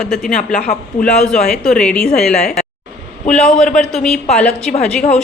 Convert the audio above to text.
पद्धतीने आपला हा पुलाव जो आहे तो रेडी झालेला आहे. पुलावबरोबर तुम्ही पालकची भाजी खाऊ.